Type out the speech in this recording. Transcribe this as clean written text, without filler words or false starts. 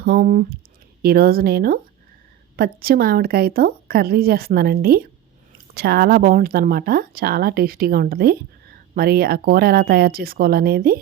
Home. ఈరోజు నేను పచ్చి మామిడికాయతో కర్రీ చేస్తున్నానండి. చాలా బాగుంటుంది అనమాట, చాలా టేస్టీగా ఉంటుంది. మరి ఆ కూర ఎలా తయారు చేసుకోవాలనేది.